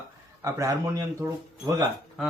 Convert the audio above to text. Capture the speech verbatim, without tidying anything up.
આપણે હાર્મોનિયમ થોડુંક વગાડ. હા.